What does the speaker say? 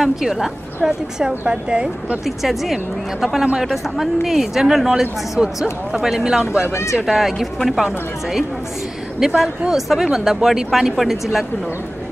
नाम के होला? प्रतीक्षा उपाध्याय। प्रतीक्षाजी, तपाईँलाई म एउटा सामान्य जेनरल नलेज सोध्छु, तपाईँले मिलाउनु भयो भने चाहिँ एउटा गिफ्ट पनि पाउनुहुनेछ है। नेपालको सबैभन्दा बढी पानी पर्ने जिल्ला कुन हो?